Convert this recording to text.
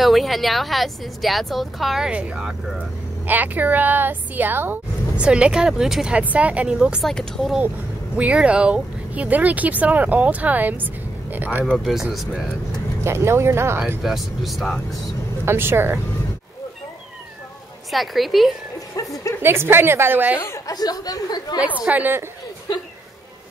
So he now has his dad's old car. The Acura. Acura CL. So Nick got a Bluetooth headset and he looks like a total weirdo. He literally keeps it on at all times. I'm a businessman. Yeah, no, you're not. I invest into stocks. I'm sure. Is that creepy? Nick's pregnant, by the way. Nick's pregnant.